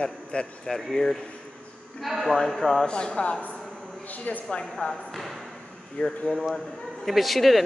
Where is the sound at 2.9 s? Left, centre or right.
Left.